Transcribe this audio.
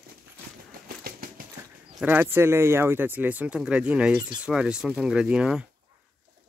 Rațele, ia uitați-le, sunt în grădină, este soare, sunt în grădină.